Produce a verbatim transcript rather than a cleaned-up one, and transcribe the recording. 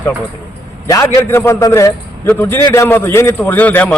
ಕೇಳ್ಕೊತೀವಿ. ಯಾಕೆ ಹೇಳ್ತೀನಪ್ಪ ಅಂತಂದ್ರೆ, ಇವತ್ತು ಉಜ್ಜಿನಿ ಡ್ಯಾಮ್ ಅದು ಏನಿತ್ತು ಒರಿಜಿನಲ್ ಡ್ಯಾಮ್.